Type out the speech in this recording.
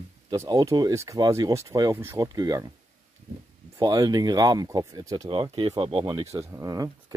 Das Auto ist quasi rostfrei auf den Schrott gegangen. Vor allen Dingen Rahmenkopf etc. Käfer braucht man nichts. Das